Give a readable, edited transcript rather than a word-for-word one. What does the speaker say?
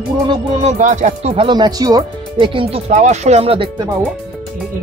পুরনো পুরনো গাছ এত ভালো ম্যাচিওর, এ কিন্তু ফ্লাওয়ার শো আমরা দেখতে পাবো।